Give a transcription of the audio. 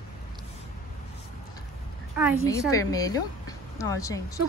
Ai, gente, bem vermelho. Ó, gente.